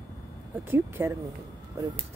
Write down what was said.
Acute ketamine, but it was